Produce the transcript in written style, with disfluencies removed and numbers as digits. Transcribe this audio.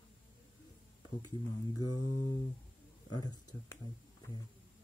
Pokemon Go, other stuff like that.